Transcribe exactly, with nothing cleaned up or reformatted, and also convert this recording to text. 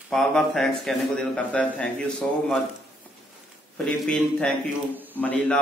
बार बार thanks कहने को दिल करता है। Thank you so much Philippine, thank you Manila.